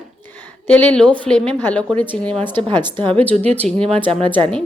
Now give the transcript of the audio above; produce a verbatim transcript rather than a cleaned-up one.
তেলে লো ফ্লেমে ভালো করে চিংড়ি মাছটা ভাজতে হবে। যদিও চিংড়ি মাছ আমরা জানি।